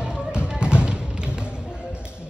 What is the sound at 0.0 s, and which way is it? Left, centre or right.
Music, right.